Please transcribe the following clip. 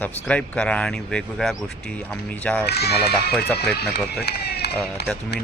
Subscribe करा आणि वेगवेगळ्या गोष्टी आम्ही ज्या तुम्हाला दाखवायचा प्रयत्न करतोय त्या तुम्ही.